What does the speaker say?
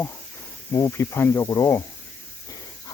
무비판적으로.